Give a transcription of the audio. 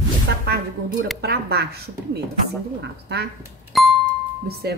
Essa parte de gordura pra baixo primeiro, assim do lado, tá? Observa.